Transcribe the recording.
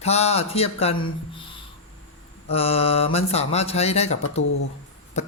ถ้าเทียบกันมันสามารถใช้ได้กับประตู